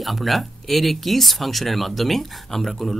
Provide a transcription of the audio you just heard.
আমরা এরে কিস ফাংশনের মাধ্যমে আমরা কোনো